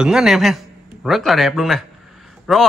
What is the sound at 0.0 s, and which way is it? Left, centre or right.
A man's voice, centre.